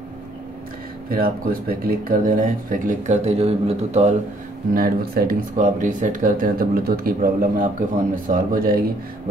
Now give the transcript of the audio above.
फिर आपको इस पर क्लिक कर देना है। इस पर क्लिक करते जो भी Bluetooth all network settings को आप रीसेट करते हैं तो ब्लूटूथ की प्रॉब्लम है आपके फ़ोन में सॉल्व हो जाएगी।